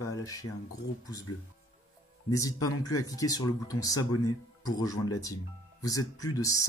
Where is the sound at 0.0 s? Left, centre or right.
Centre.